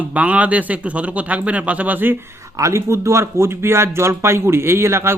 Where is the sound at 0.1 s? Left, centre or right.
Right.